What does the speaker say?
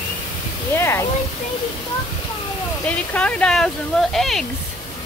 Yeah. Oh, it's baby crocodiles. Baby crocodiles and little eggs.